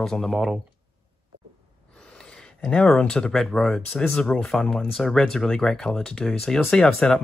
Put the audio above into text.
On the model. And now we're onto the red robe. So this is a real fun one. So red's a really great color to do. So you'll see I've set up